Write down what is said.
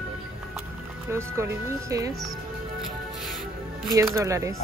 Los colguijes, 10 dólares.